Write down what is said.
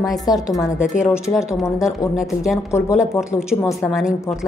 Maysar tumanida terrorchilar tomonidan o'rnatilgan qo'lbola portlovchi moslamaning portlashi.